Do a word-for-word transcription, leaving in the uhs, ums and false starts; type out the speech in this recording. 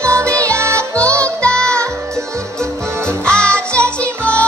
Mówi, jak Bóg da, a trzeci.